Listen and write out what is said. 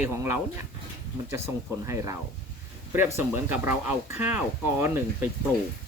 ของเราเนี่ยมันจะส่งผลให้เรา เปรียบเสมือนกับเราเอาข้าวกอหนึ่งไปปลูก